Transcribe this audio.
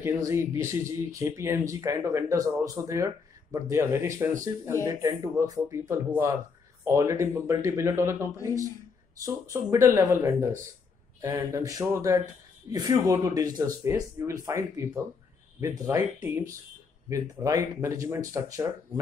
McKinsey, BCG, KPMG kind of vendors are also there, but they are very expensive and they tend to work for people who are already multi-billion dollar companies. So middle level vendors. And I'm sure that if you go to digital space, you will find people with right teams, with right management structure.